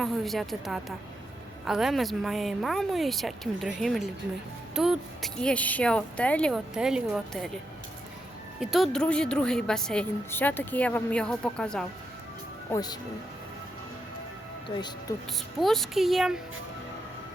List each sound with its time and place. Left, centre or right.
0.0 s a woman's voice: centre
8.6 s a woman's voice: centre
12.7 s speech: centre
15.6 s a woman's voice: centre